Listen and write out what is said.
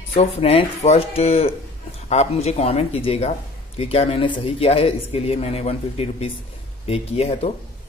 So friends, first आप मुझे comment कीजिएगा कि क्या मैंने सही किया है, इसके लिए मैंने 150 रुपीज़ पे किए हैं। तो।